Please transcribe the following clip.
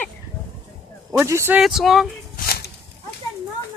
What'd you say it's long? I said no.